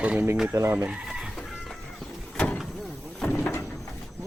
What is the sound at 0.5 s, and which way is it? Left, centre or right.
Speech, right.